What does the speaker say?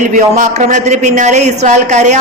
വ്യോമാക്രമണത്തിന് പിന്നാലെ ഇസ്രായേൽ കരയാ.